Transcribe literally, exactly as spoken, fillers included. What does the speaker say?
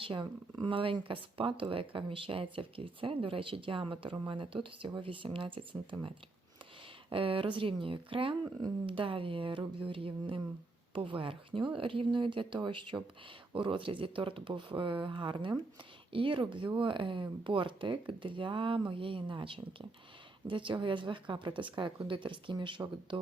Ще маленька спатула, яка вміщається в кільце. До речі, діаметр у мене тут всього вісімнадцять сантиметрів. Розрівнюю крем, далі роблю рівним поверхню рівною для того, щоб у розрізі торт був гарним. І роблю бортик для моєї начинки. Для цього я злегка притискаю кондитерський мішок до